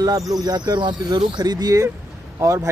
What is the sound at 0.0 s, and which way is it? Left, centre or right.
Speech, right.